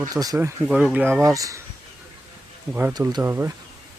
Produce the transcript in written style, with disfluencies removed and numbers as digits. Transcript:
করতেছে গরুগুলো আবার ঘরে তুলতে হবে।